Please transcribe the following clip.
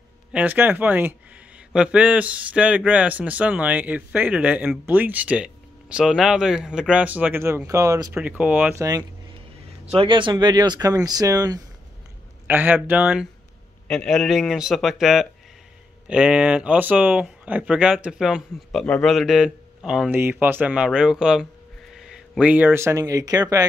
And it's kind of funny, with this static grass in the sunlight, it faded it and bleached it. So now the grass is like a different color. It's pretty cool, I think. So I got some videos coming soon. I have done and editing and stuff like that. And also, I forgot to film, but my brother did, on the Falstaff Model Railroad Club. We are sending a care package.